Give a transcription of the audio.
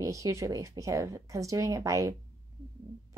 Be a huge relief because doing it by